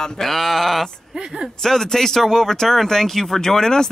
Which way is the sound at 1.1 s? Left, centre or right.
Right.